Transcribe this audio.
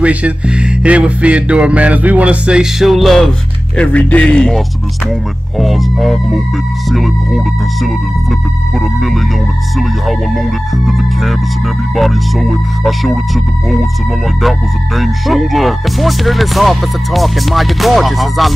Here with Theodore, man, as we want to say show love every day. Lost to this moment, pause, envelope it, seal it, hold it, conceal it, and flip it. Put a milli on it, silly how I loaned it to the canvas and everybody saw it. I showed it to the poets and all I got was a dame shoulder. The portrait in this office of talk, admire gorgeous as I